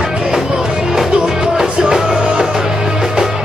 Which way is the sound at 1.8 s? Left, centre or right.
Right.